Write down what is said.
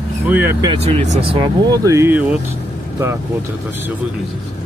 Ну и опять улица Свободы, и вот так вот это все выглядит.